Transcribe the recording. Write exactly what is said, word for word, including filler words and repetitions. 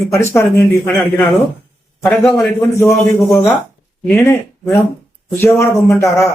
పరిష్కారం ఏంటి అని అడిగినాను. అడగగా వాళ్ళు ఎటువంటి జవాబు ఇవ్వకపోగా నేనే, మేడం, విజయవాడ పొమ్మంటారా?